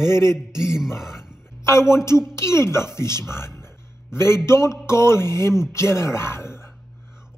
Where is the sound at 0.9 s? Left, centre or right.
Centre.